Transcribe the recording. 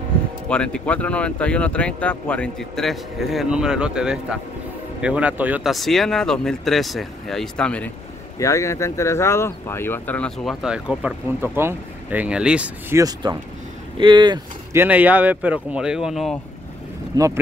4491 30 43. Ese es el número del lote de esta. Es una Toyota Sienna 2013. Y ahí está, miren. Si alguien está interesado, pues ahí va a estar en la subasta de Copart.com en el East Houston. Y tiene llave, pero como le digo, no.